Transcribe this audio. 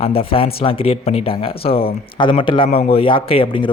அந்த ஃபேன்ஸ்லாம் க்ரியேட் பண்ணிட்டாங்க. ஸோ அது மட்டும் இல்லாமல் அவங்க யாக்கை அப்படிங்கிற